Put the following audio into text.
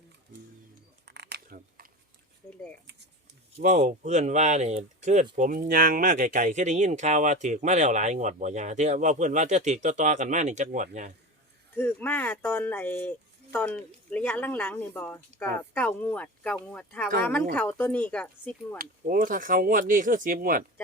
อืม ครับ นี่แหละ เว้าเพื่อนว่านี่คือผมย่างมาไกลๆคือได้ยินข่าวว่าถืกมาแล้วหลายงวดบ่ยาที่เว้าเพื่อนว่าจะถืกต่อๆกันมานี่จักงวดยา ถืกมาตอนระยะหลังๆนี่บ่ก็เก้างวดเก้างวด ถ้าว่ามันเข้าตัวนี้ก็10งวด โอ้ถ้าเข้างวดนี่คือ10งวด